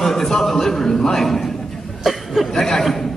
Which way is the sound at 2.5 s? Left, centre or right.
Centre.